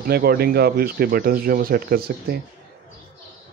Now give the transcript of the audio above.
अपने अकॉर्डिंग आप इसके बटन्स जो है वो सेट कर सकते हैं।